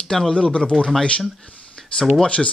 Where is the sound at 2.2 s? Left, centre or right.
Left.